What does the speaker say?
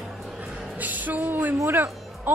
Šuj, mora.